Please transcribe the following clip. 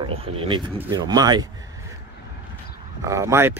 I mean, even, you know, my